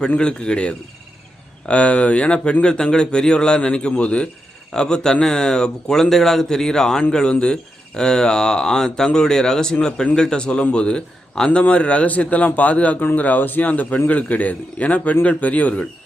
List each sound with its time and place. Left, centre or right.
0.2 s speech: centre